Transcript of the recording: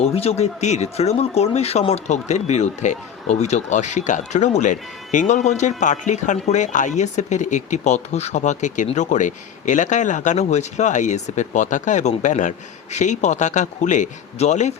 অভিযোগের তীর তৃণমূল কর্মী সমর্থকদের বিরুদ্ধে। অভিযোগ অস্বীকার তৃণমূলের। হিঙ্গলগঞ্জের পাটলি খানপুরে আইএসএফ এর একটি পথসভাকে কেন্দ্র করে এলাকায় লাগানো হয়েছিল আইএসএফ এর পতাকা এবং ব্যানার। সেই পতাকা খুলে জলে